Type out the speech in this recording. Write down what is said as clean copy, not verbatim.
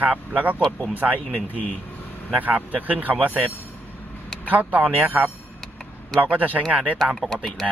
ครับ แล้วก็กดปุ่มซ้ายอีกหนึ่งทีนะครับ จะขึ้นคำว่าเซต เข้าตอนนี้ครับ เราก็จะใช้งานได้ตามปกติแล้ว